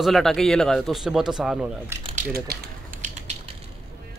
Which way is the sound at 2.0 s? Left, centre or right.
Right.